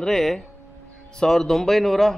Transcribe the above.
ಅಂದರೆ 1900.